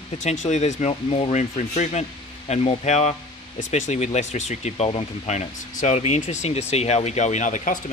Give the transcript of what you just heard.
Potentially there's more room for improvement and more power, especially with less restrictive bolt-on components. So it'll be interesting to see how we go in other customer